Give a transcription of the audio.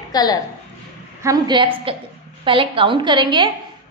Colour. हम grapes पहले count करेंगे।